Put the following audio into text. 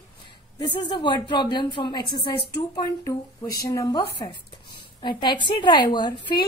This is the word problem from exercise 2.2, question number 5. A taxi driver failed